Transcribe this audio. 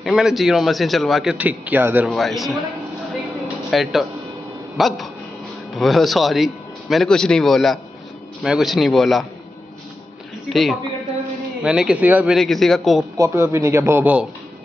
नहीं, मैंने zero machine चलवा के ठीक किया, अदरवाइज सॉरी, मैंने कुछ नहीं बोला, मैं कुछ नहीं बोला, ठीक है। मैंने किसी का कॉपी वॉपी नहीं किया। भो भो।